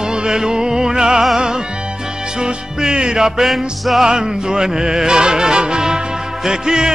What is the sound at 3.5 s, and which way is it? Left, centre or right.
Music, centre.